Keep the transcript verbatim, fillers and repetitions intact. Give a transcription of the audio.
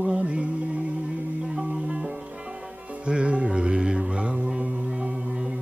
Honey, fare thee well.